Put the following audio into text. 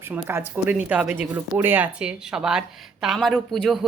সময় কাজ করে নিতে হবে যেগুলো পড়ে আছে সবার। তা আমারও পুজো।